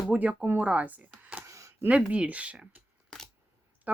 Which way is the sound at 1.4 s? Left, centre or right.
Right.